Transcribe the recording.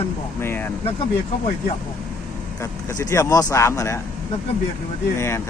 นบ่ แม่น แล้วก็เบรกเขาบ่ให้เทียบบ่ ก็สิเทียบม.3 นั่นแหละ แล้วก็เบรกนี่ว่าติ แม่น